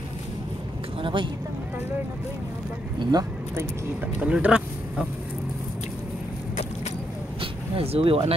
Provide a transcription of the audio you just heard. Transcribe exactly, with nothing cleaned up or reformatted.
Kaon na bay. Kita mo color na to yung habang. No, tay kita color dra. Oh. Na Zoe wa na.